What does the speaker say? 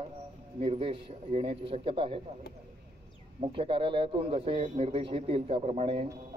निर्देश येण्याची शक्यता आहे. मुख्य कार्यालयातून जसे निर्देश येतील त्याप्रमाणे.